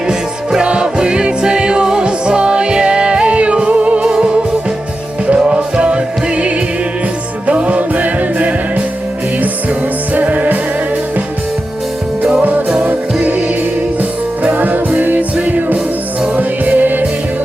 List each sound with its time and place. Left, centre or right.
0.1 s music: right
10.2 s music: right
12.4 s music: right